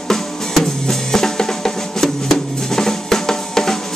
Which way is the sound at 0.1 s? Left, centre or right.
Centre.